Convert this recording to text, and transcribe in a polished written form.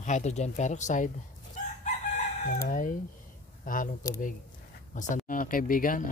Hydrogen peroxide na may kahalong tubig. Mga kaibigan.